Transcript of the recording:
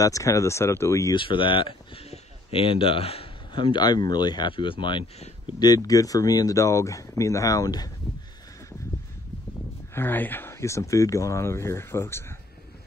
That's kind of the setup that we use for that. And I'm really happy with mine. It did good for me and the dog, me and the hound. All right, get some food going on over here, folks.